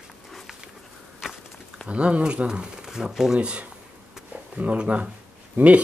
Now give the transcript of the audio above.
А нам нужно наполнить, нужно.